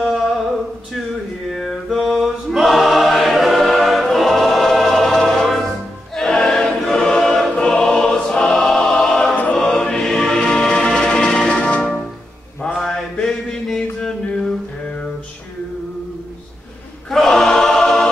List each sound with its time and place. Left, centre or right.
0.0 s a sound: centre
1.5 s choir: centre
9.6 s music: centre
12.7 s mantra: centre
17.1 s choir: centre